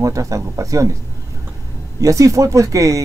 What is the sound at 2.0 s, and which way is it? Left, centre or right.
Speech, right.